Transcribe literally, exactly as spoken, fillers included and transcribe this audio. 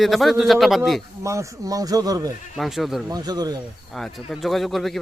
যেতে পারে, দু চারটা বাদ দিয়ে। মাংস মাংস ধরবে। মাংস ধরবে। মাংস ধরে যাবে। আচ্ছা, তো যোগাযোগ করবে কি?